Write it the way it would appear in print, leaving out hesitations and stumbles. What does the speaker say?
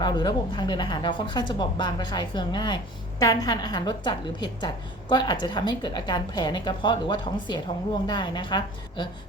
เราหรือระบบทางเดินอาหารเราค่อนข้างจะบอบบางระคายเคืองง่าย การทานอาหารรสจัดหรือเผ็ดจัด ก็อาจจะทำให้เกิดอาการแผลในกระเพาะหรือว่าท้องเสียท้องร่วงได้นะคะ